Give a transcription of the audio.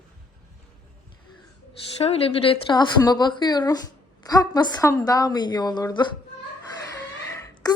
Şöyle bir etrafıma bakıyorum. Bakmasam daha mı iyi olurdu?